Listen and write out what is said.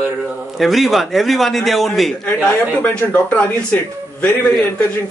Everyone in their own way. And I have to mention Dr. Anil Seth, very, very encouraging.